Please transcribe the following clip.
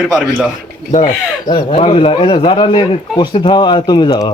পারবি না। দাঁড়াও, পারবি না। এটা যারা নিয়ে করতে থাও আর তুমি যাও।